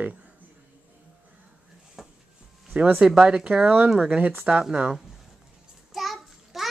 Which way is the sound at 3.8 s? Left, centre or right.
Centre.